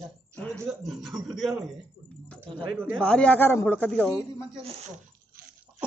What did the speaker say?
భారీ ఆకారం. కదిగా.